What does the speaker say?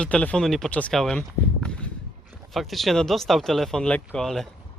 Że telefonu nie poczaskałem. Faktycznie no dostał telefon lekko, ale.